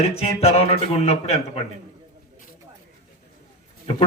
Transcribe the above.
తెరిచి తెరవనట్టుగా ఉన్నప్పుడు ఎంత పండింది? ఎప్పుడు?